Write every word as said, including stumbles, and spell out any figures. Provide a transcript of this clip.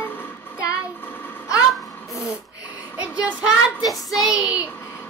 Die. Up! It just had to say.